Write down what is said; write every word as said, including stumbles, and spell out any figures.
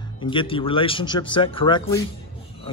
And get the relationship set correctly.